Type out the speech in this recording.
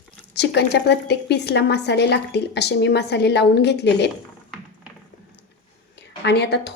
चिकनच्या प्रत्येक पीसला मसाले लागतील असे मी मसाले लावून घेतलेले आहेत. आणि आता.